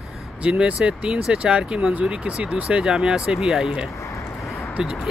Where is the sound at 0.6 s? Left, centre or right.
Centre.